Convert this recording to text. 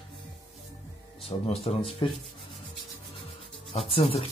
С одной стороны теперь от центра к